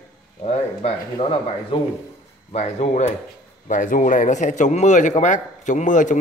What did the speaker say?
Đấy, vải thì nó là vải dù, vải dù này, vải dù này nó sẽ chống mưa cho các bác, chống mưa chống.